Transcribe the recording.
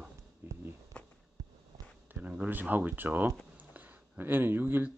2 되는 걸 지금 하고 있죠. n이 6일.